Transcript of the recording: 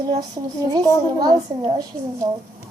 У нашому селі Ні в кого нема. цінувалися дорожче за золото.